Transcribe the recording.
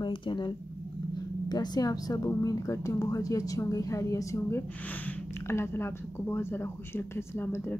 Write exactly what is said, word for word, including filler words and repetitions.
My channel. कैसे आप सब? उम्मीद करती हूँ बहुत ही अच्छे होंगे, खैरियत से होंगे। अल्लाह ताला आप सबको बहुत ज़्यादा खुश रखे, सलामत रखे।